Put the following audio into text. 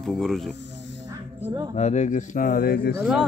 Guruji. Hare Krishna Hare Krishna.